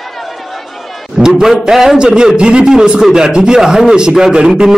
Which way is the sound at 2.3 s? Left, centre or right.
Right.